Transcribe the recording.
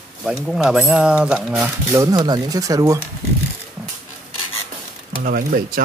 Bánh cũng là bánh dạng lớn hơn là những chiếc xe đua. Nó là bánh 700.